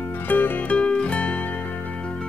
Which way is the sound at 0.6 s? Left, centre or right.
Left.